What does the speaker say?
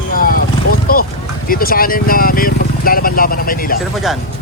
Boto dito sa anim na mayor maglalaban-laban ng Maynila. Sino po dyan?